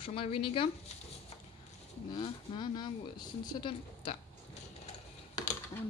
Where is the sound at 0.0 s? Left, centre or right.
Left.